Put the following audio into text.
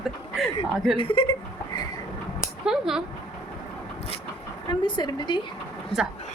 पागल। I'm the celebrity. जा।